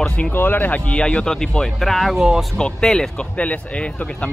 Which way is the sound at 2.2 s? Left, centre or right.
Centre.